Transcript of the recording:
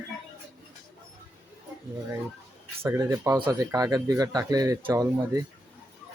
हे बघा, हे सगळे ते पावसाचे कागद बिगद टाकलेले आहेत चॉलमध्ये.